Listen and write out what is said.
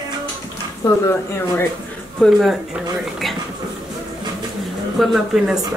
Pull up and wreck. Pull up and wreck. Pull up in the